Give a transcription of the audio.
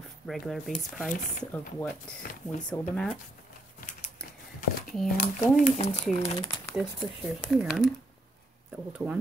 Regular base price of what we sold them at. And going into this pusher here, the Ulta one.